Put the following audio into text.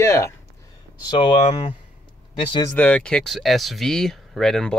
Yeah, so this is the Kicks SV, red and black.